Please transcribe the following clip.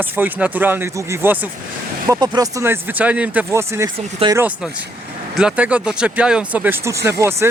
Swoich naturalnych długich włosów, bo po prostu najzwyczajniej im te włosy nie chcą tutaj rosnąć. Dlatego doczepiają sobie sztuczne włosy.